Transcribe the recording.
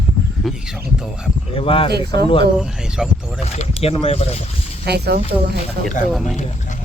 อีกสองตัวครับ เรียกว่า เลขสอง คำนวณ ตัว ให้สองตัวได้ เขียนทำไมบ่ได้บ่ ให้สองตัวให้สองตัว ทำไม